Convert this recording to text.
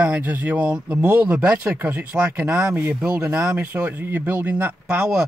As you want. The more the better, because it's like an army. You build an army, so you're building that power.